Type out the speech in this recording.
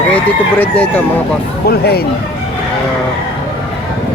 Ready to breed na ito, mga boss. Bull hen.